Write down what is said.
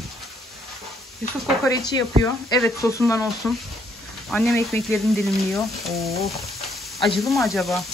Yusuf kokoreçi yapıyor. Evet, sosundan olsun. Annem ekmeklerini dilimliyor. Oh. Acılı mı acaba?